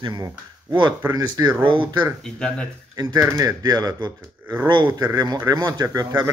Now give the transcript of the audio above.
Сниму. Вот, принесли роутер. İnternet. Интернет делает. Вот роутер ремонт yapıyor.